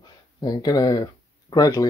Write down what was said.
I'm going to gradually